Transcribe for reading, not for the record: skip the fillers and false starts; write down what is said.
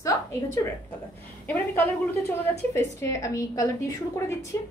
So এই হচ্ছে red colour. এবার আমি কালারগুলোতে চলে যাচ্ছি। ফার্স্টে আমি কালার দিয়ে শুরু করে দিচ্ছি।